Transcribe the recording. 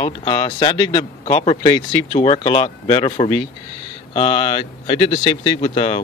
Sanding the copper plate seemed to work a lot better for me. I did the same thing with the